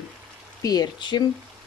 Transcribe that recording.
Перчим.